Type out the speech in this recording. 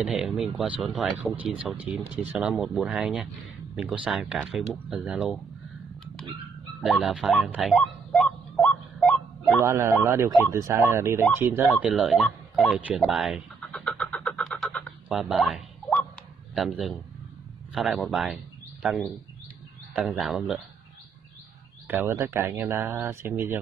Liên hệ với mình qua số điện thoại 0969 965 142 nhé. Mình có xài cả Facebook và Zalo. Đây là file âm thanh. Loa là loa điều khiển từ xa, đây là đi đánh chim rất là tiện lợi nhé. Có thể chuyển bài qua bài, tạm dừng, phát lại một bài, tăng giảm âm lượng. Cảm ơn tất cả anh em đã xem video.